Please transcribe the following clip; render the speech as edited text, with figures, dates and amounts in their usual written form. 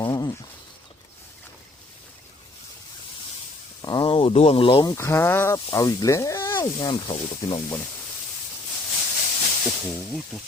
เอาด้วงล้มครับ เอาอีกแล้วงานเขาตัวพี่น้องบ่เนี่ย โอ้โหตัว